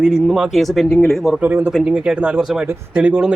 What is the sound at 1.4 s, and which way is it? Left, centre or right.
Speech, right.